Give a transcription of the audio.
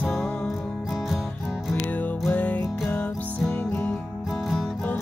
Song. We'll wake up singing.